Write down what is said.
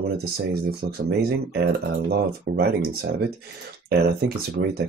Wanted to say is this looks amazing and I love writing inside of it, and I think it's a great